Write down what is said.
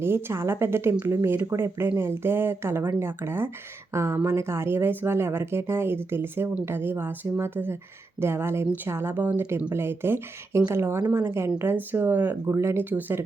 చాలా పెద్ద టెంపుల్. మీరు కూడా ఎప్పుడైనా వెళ్తే కలవండి అక్కడ. మనకు ఆర్యవైశ్య వాళ్ళు ఎవరికైనా ఇది తెలిసే ఉంటుంది. వాసవిమాత దేవాలయం చాలా బాగుంది టెంపుల్ అయితే. ఇంకా లోన మనకి ఎంట్రన్స్ గుళ్ళని చూసారు.